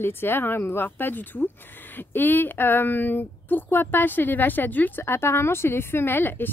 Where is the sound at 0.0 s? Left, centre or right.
Left.